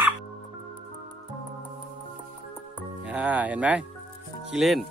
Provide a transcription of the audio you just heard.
เห็นไหม ขี้เล่น